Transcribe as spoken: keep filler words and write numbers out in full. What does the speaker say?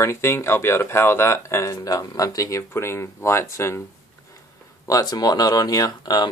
Anything, I'll be able to power that, and um, I'm thinking of putting lights and lights and whatnot on here. Um,